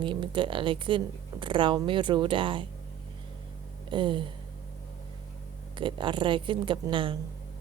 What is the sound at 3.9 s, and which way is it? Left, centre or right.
Speech, centre.